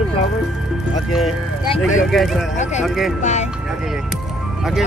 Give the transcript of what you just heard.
Flowers. Okay. Thank you guys. Okay. Okay. Bye. Okay. Okay.